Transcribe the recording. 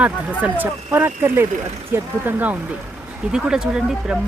అసలు చెప్పనక్కర్లేదు, అత్యద్భుతంగా ఉంది. ఇది కూడా చూడండి.